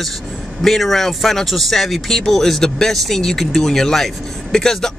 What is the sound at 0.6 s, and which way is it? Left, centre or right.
Speech, centre.